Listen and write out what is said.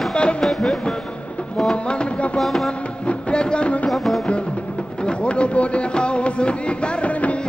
Mbar mi fi man. Moo man ka fa man te gan ka fa gën, di xutubu di xawsu di garmi.